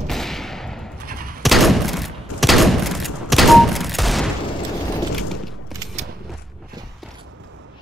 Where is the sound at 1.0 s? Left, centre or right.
Right.